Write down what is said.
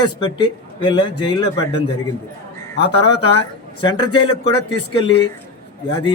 Case పెట్టి వీళ్ళని జైల్లో పెట్టడం జరిగింది. ఆ తర్వాత సెంట్రల్ జైలుకు కూడా తీసుకెళ్ళి అది.